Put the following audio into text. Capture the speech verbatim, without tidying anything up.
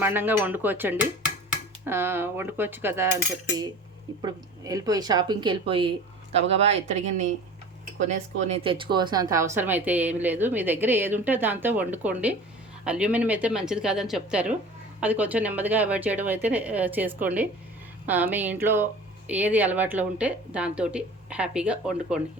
బ్రహ్మాండంగా వండుకోవచ్చండి. వండుకోవచ్చు కదా అని చెప్పి ఇప్పుడు వెళ్ళిపోయి షాపింగ్కి వెళ్ళిపోయి గబగబా ఇత్తడి గిన్నె కొనేసుకొని తెచ్చుకోవాల్సినంత అవసరం అయితే ఏమి లేదు. మీ దగ్గర ఏది ఉంటే దాంతో వండుకోండి. అల్యూమినియం అయితే మంచిది కాదని చెప్తారు, అది కొంచెం నెమ్మదిగా అవాయిడ్ చేయడం అయితే చేసుకోండి. మీ ఇంట్లో ఏది అలవాట్లో ఉంటే దాంతో హ్యాపీగా వండుకోండి.